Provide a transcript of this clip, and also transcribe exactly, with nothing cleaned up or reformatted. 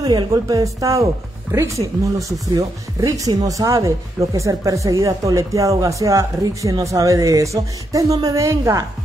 El golpe de Estado. Rixi no lo sufrió. Rixi no sabe lo que es ser perseguida, toleteada o gaseada. Rixi no sabe de eso. Entonces no me venga.